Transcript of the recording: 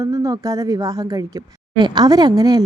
അതൊന്നും നോക്കാതെ വിവാഹം കഴിക്കും. അവരങ്ങനെയല്ല.